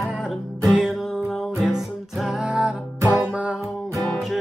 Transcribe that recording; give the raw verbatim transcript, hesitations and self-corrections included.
Tired of being alone, yes, I'm tired up on my own. Won't you?